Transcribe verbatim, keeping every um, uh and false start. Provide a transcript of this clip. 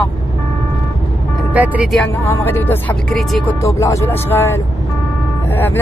ال batterie ديالنا. ها غادي يبداو صحاب ال critique وال doublage والاشغال. آه.